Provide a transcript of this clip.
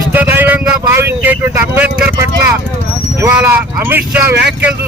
ఇష్ట దైవంగా భావించేటువంటి అంబేద్కర్ పట్ల ఇవాళ అమిత్ షా వ్యాఖ్యలు.